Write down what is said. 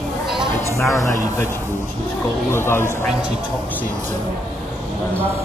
It's marinated vegetables. It's got all of those antitoxins and